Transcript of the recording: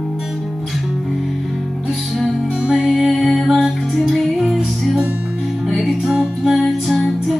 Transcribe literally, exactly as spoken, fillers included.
Düşünmeye vaktimiz yok. Hadi topla çantanı.